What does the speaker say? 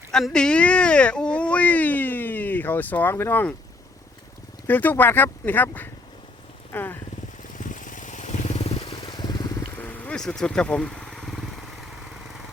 อันดี อุ้ย เขาสองพี่น้อง ถือทุกบาทครับนี่ครับ อุ้ยสุดๆครับผม